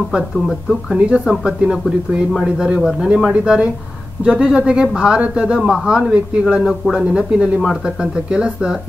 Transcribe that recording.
ಸಂಪತ್ತು ಮತ್ತು ಖನಿಜ ಸಂಪತ್ತಿನ ಕುರಿತು ಏನು ಮಾಡಿದ್ದಾರೆ? ವರ್ಣನೆ ಮಾಡಿದ್ದಾರೆ. ಜೊತೆ ಜೊತೆಗೆ ಭಾರತದ ಮಹಾನ್ ವ್ಯಕ್ತಿಗಳನ್ನು ಕೂಡ ನೆನಪಿನಲ್ಲಿ ಮಾಡ್ತಕ್ಕಂಥ ಕೆಲಸ.